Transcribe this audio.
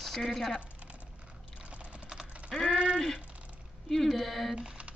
Scaredy cat. And you dead.